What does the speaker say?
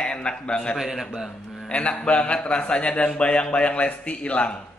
Enak banget. Sumpah ini enak banget. Enak banget rasanya dan bayang-bayang Lesti hilang.